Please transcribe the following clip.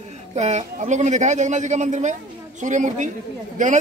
तो आप लोगों ने देखा है जगन्नाथ जी का मंदिर में सूर्य मूर्ति। जगन्नाथ।